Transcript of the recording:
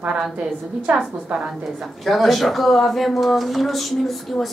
Paranteză. De ce ați pus paranteza? Chiar așa. Pentru că avem minus și minus schimbă.